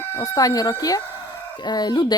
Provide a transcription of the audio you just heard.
Останні роки людей.